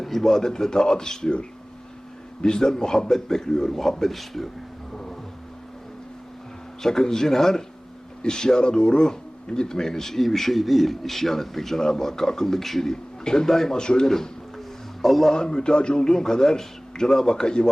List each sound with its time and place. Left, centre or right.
0.0 s speech: centre
0.3 s a man's voice: centre
2.4 s a man's voice: left
6.8 s speech: centre
11.8 s speech: centre
12.9 s a man's voice: left
13.7 s a man's voice: left
15.0 s speech: centre
15.3 s a man's voice: left
16.0 s a man's voice: left